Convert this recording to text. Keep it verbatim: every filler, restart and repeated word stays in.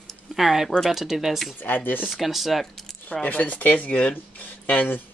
Alright, we're about to do this. Let's add this. This is gonna suck. Probably. If it tastes good, and.